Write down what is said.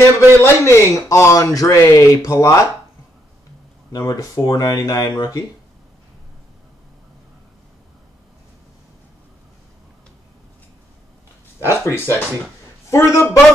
Tampa Bay Lightning, Ondrej Palat. Number to 499 rookie. That's pretty sexy. For the